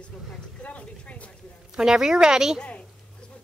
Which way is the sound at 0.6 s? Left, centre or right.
Left.